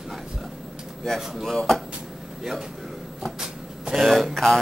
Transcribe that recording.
Tonight, so. Yes, we will. Yep. So, Connor.